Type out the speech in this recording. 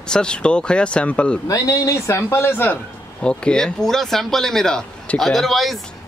Sir stock है या sample? नहीं नहीं नहीं, सैंपल है सर। ओके, ये पूरा सैंपल है मेरा। ठीक है। अदरवाइज।